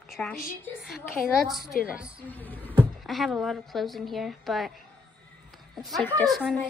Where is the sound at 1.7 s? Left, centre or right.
Left.